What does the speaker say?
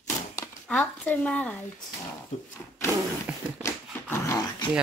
Haal het er maar uit.